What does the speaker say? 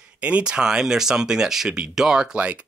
Anytime there's something that should be dark, like